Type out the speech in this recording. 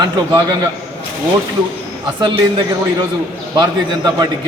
దాంట్లో భాగంగా ఓట్లు అసలు లేని దగ్గర కూడా ఈరోజు భారతీయ జనతా పార్టీ.